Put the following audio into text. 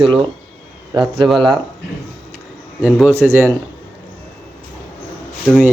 হলো রাত্রেবেলা যেন বলছে যে তুমি।